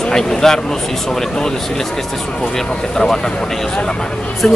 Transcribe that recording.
Ayudarlos y sobre todo decirles que este es un gobierno que trabaja con ellos de la mano.